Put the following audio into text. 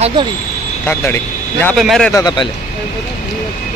ठाकदाड़ी, जहाँ पे मैं रहता था पहले।